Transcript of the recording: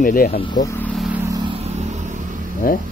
मिले हमको हैं।